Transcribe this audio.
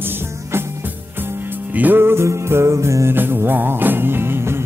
You're the permanent one.